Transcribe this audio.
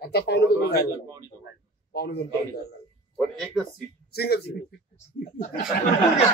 आता 1:45 जायला लागलं, 1:45 पर्यंत जायला लागलं. पण एकच seat. Single seat.